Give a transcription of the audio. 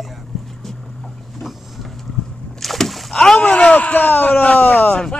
¡Vámonos, cabrón!